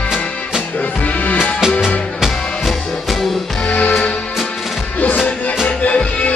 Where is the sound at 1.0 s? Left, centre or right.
Left.